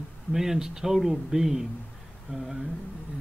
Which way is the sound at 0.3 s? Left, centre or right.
Centre.